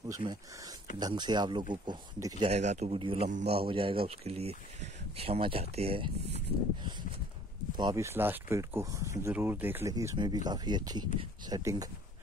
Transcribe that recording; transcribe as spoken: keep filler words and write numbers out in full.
उसमें ढंग से आप लोगों को दिख जाएगा, तो वीडियो लंबा हो जाएगा, उसके लिए क्षमा चाहते हैं। तो आप इस लास्ट पेड़ को ज़रूर देख लें, इसमें भी काफ़ी अच्छी सेटिंग।